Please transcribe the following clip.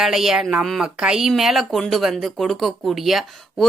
வேலையை நம்ம கை மேல கொண்டு வந்து கொடுக்கக்கூடிய.